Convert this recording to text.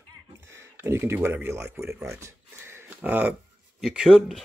And you can do whatever you like with it, right? You could